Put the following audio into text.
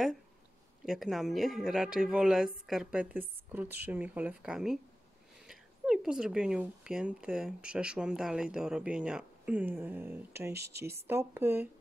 Jak na mnie, raczej wolę skarpety z krótszymi cholewkami. No i po zrobieniu pięty przeszłam dalej do robienia części stopy.